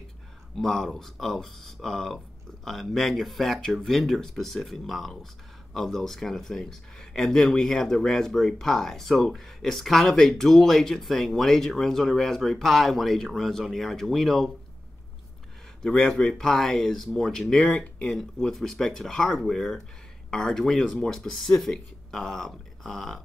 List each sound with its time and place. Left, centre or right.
0.6 s speech: centre
15.8 s speech: centre
17.6 s speech: left
18.1 s speech: centre